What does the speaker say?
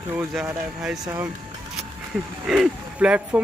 वो जा रहा है भाई साहब। प्लेटफॉर्म।